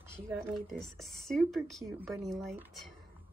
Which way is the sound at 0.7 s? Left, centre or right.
Centre.